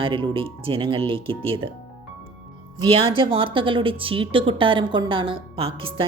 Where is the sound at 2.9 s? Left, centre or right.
Right.